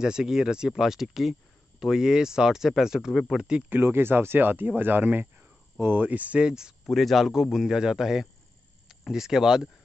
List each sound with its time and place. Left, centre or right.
0.0 s speech: centre
3.7 s speech: right; by 9.7 s centre